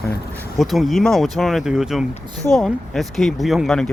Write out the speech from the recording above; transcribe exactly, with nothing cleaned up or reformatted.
네, 보통 이만 오천 원에도 요즘 수원 에스케이 무영 가는 게.